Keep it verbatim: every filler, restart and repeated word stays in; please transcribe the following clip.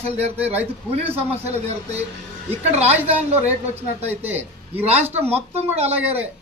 తీరుతాయి, రైతు కూలీల సమస్యలు తీరుతాయి. ఇక్కడ రాజధానిలో రేట్లు వచ్చినట్టయితే ఈ రాష్ట్రం మొత్తం కూడా అలాగే.